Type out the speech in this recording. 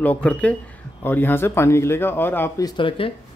Lock करके, और यहाँ से पानी निकलेगा। और आप इस तरह के